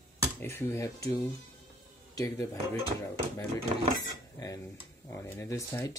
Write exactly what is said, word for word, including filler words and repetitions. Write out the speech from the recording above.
If you have to take the vibrator out, vibrator is and on another side.